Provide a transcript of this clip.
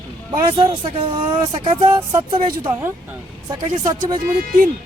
बघा सर, सकाळचा 7चा बॅच होता. हां, सकाळची 7च्या बॅचमध्ये तीन.